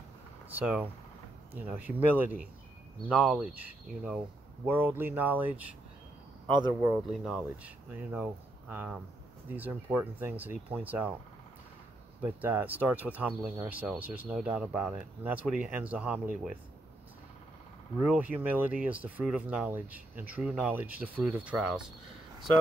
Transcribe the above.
So, humility, knowledge, worldly knowledge, otherworldly knowledge, these are important things that he points out. But it starts with humbling ourselves. There's no doubt about it. And that's what he ends the homily with. Real humility is the fruit of knowledge, and true knowledge the fruit of trials. So